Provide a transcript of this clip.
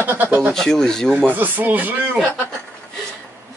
Получил изюма. Заслужил.